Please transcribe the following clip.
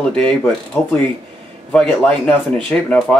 A day, but hopefully if I get light enough and in shape enough,